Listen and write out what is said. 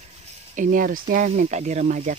Ini harusnya minta diremajakan.